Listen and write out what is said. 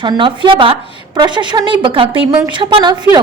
No phiyaba proshasonni bwkhaktwi mungsa phano phirok.